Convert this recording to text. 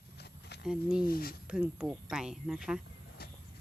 อันนี้เพิ่งปลูกไปนะคะ